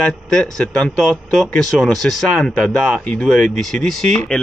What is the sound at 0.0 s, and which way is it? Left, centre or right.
Speech, centre.